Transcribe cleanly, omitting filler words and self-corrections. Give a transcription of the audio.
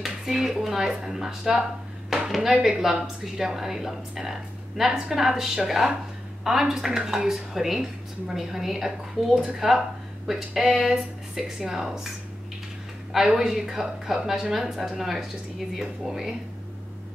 You can see all nice and mashed up. No big lumps because you don't want any lumps in it. Next, we're going to add the sugar. I'm just going to use honey, some runny honey, a quarter cup, which is 60 mils. I always use cup measurements. I don't know, it's just easier for me.